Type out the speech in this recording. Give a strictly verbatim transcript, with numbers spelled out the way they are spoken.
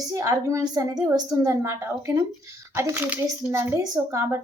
Arguments అనేది వస్తుందన్నమాట, ఓకేనా? అది చూపిస్తుందండి. సో కాబట్టి.